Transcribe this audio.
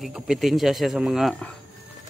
Kompetensya siya sa mga.